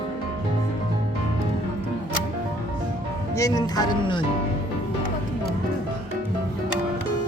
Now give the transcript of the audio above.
얘는 다른 눈. 똑같은 거 같아.